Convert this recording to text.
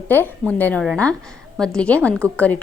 ಮುಂದೆ ನೋಡೋಣ. ಮೊದಲಿಗೆ ಒಂದು ಕುಕ್ಕರ್.